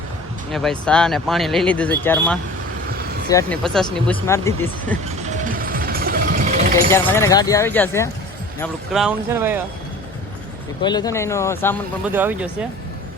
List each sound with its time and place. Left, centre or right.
0.5 s speech: centre
5.0 s music: right
6.9 s speech: centre
10.8 s speech: centre
12.1 s speech: centre